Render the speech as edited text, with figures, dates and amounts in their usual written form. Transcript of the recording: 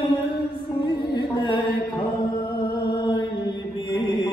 Yine kalbim.